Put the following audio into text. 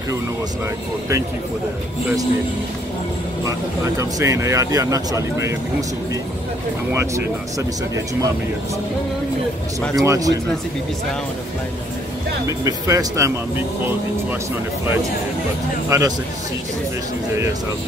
Crew no was like, "Oh, thank you for the first aid." But like I'm saying, ɛyɛ adeɛ a naturally mɛyɛ mehu sɛ obi ɛho akyere na sɛbisɛbi adwuma a meyɛ no so obi ho akyere na witness biribi saa on the flight? The first time I'm being called into action on the flight, but other situations, yes, I've